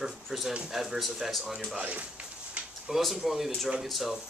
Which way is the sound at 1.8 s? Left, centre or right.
Right.